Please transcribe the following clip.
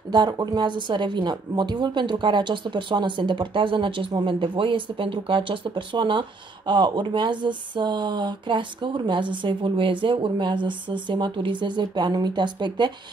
Dar urmează să revină. Motivul pentru care această persoană se îndepărtează în acest moment de voi este pentru că această persoană urmează să crească, urmează să evolueze, urmează să se maturizeze pe anumite aspecte.